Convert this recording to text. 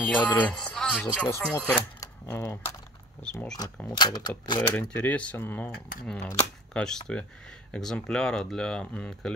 Благодарю за просмотр. Возможно, кому-то этот плеер интересен, но в качестве экземпляра для